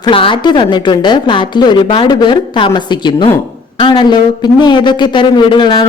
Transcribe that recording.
Flat തന്നിട്ടുണ്ട്. ഫ്ലാറ്റിൽ ഒരുപാട് പേർ താമസിക്കുന്നു ആണല്ലോ. പിന്നെ ഏതൊക്കെ തരം വീടുകളാണ്?